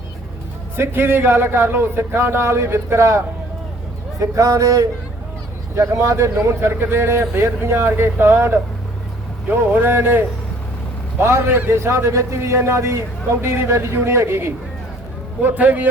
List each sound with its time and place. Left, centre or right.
0.8 s speech: right
4.2 s a man's voice: right
5.7 s speech: right
11.7 s speech: right
15.4 s a man's voice: right